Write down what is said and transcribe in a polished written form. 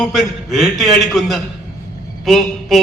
അപ്പൂപ്പൻ വേട്ടയാടിക്കൊന്ന.